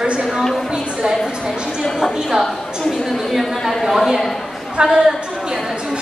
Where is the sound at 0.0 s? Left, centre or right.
Right.